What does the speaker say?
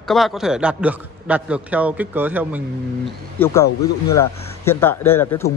Các bác có thể đặt được theo kích cỡ theo mình yêu cầu. Ví dụ như là hiện tại đây là cái thùng.